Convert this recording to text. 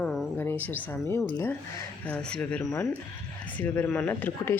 கணேசர் சாமி உள்ள சிவபெருமான்னா.